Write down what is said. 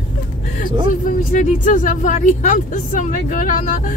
Co? Co pomyśleli, co za wariant z samego rana.